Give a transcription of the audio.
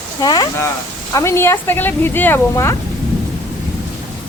হ্যাঁ, আমি নিয়ে আসতে গেলে ভিজে যাবো মা।